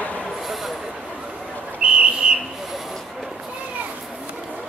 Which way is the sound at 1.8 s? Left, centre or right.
Right.